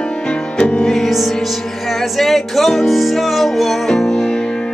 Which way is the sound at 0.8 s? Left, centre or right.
Centre.